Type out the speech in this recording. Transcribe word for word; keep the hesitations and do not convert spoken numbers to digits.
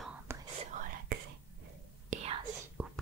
Et se relaxer et ainsi oublier.